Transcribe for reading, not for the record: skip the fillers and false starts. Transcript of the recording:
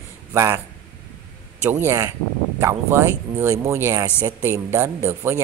Và chủ nhà cộng với người mua nhà sẽ tìm đến được với nhau.